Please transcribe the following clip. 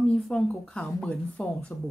มีฟองขาวๆเหมือนฟองสบู่